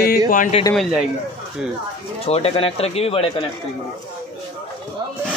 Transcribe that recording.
Quantity मिल जाएगी, छोटे connector की भी, बड़े कनेक्टर की भी।